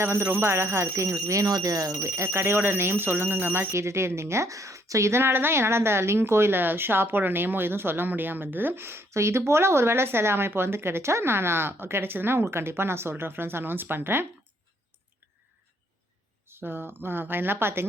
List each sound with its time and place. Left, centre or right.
0.0 s speech: right
2.0 s speech: right
2.3 s a woman's voice: right
3.5 s speech: right
5.2 s a woman's voice: right
9.0 s a woman's voice: right
16.5 s a woman's voice: right